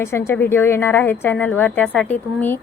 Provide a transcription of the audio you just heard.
Video येणार आहेत चॅनलवर, त्यासाठी तुम्ही.